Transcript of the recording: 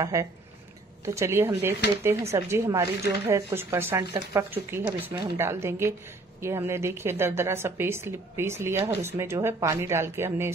है। तो चलिए हम देख लेते हैं, सब्जी हमारी जो है कुछ परसेंट तक पक चुकी है। अब इसमें हम डाल देंगे, ये हमने देखिए दरदरा सा पीस लिया और उसमें जो है पानी डाल के हमने।